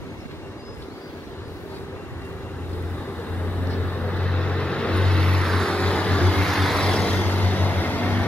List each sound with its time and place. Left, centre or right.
3.3 s vehicle: left